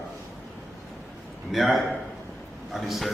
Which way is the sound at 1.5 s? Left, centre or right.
Centre.